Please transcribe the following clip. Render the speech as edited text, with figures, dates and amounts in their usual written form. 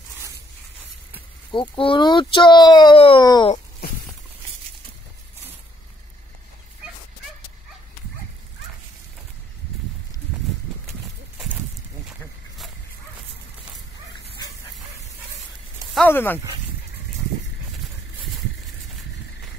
Cucurucho! Vamos, man.